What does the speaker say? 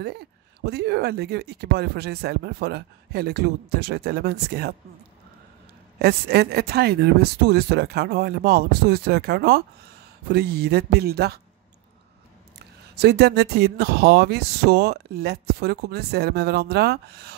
De. Og de ødelegger ikke bare for seg selv, men for hele kloden til slutt, eller menneskeheten. Jeg tegner med store strøk her nå, eller maler med store strøk her nå, for å gi det et bilde. Så i denne tiden har vi så lett for å kommunisere med hverandre.